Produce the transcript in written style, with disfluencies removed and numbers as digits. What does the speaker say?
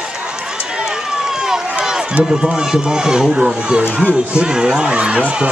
Number 5, Devontae Holder on the carry. He is hitting the line, wrapped up.